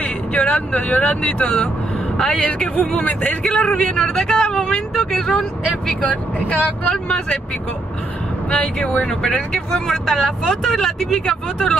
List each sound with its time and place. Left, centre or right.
0.0 s a man's voice: left
4.0 s speech: centre
8.5 s speech: centre
8.8 s speech: left
9.7 s speech: centre